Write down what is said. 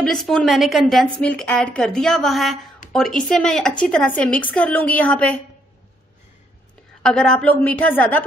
Tablespoon मैंने condense milk add कर दिया हुआ है और इसे मैं अच्छी तरह से मिक्स कर लूंगी। यहाँ पे अगर आप लोग मीठा ज्यादा